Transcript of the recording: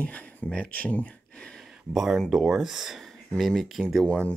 Matching barn doors, mimicking the ones